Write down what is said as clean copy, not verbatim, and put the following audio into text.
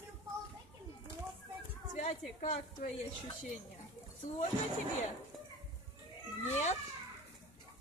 Святик, как твои ощущения? Сложно тебе? Нет?